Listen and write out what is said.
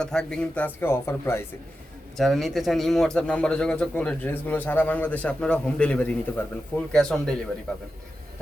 থাকবে কিন্তু আজকে অফার প্রাইসে। যারা নিতে চান ইমো হোয়াটসঅ্যাপ নাম্বারে যোগাযোগ করলে ড্রেসগুলো সারা বাংলাদেশে আপনারা হোম ডেলিভারি নিতে পারবেন, full cash on delivery পাবেন।